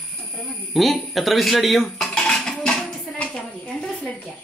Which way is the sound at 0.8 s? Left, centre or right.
Centre.